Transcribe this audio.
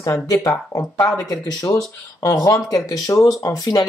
C'est un départ. On part de quelque chose, on rompt quelque chose, on finalise.